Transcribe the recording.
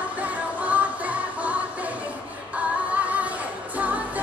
Better walk that walk, baby. Oh, yeah. Talk.